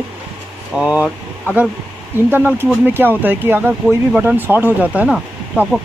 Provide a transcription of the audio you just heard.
और अगर internal keyboard में क्या होता है कि अगर कोई भी बटन शॉर्ट हो जाता है ना, तो आपको।